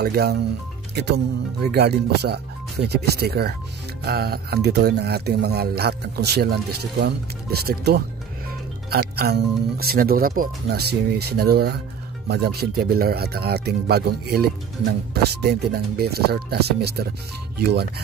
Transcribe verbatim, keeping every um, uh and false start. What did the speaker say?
Talagang itong regarding mo sa friendship sticker. Uh, andito rin ang ating mga lahat ng konsyel ng District one, District two, at ang senadora po na si Senadora Madam Cynthia Villar at ang ating bagong elect ng presidente ng B F Resort na si Mister Yuan.